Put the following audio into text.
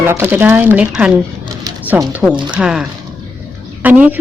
เราก็จะได้เมล็ดพันธุ์2ถุงค่ะ อันนี้